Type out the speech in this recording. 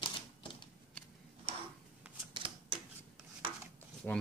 One.